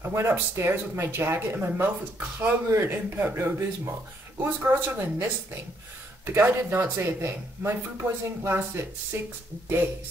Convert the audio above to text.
I went upstairs with my jacket and my mouth was covered in Pepto-Bismol. It was grosser than this thing. The guy did not say a thing. My food poisoning lasted 6 days.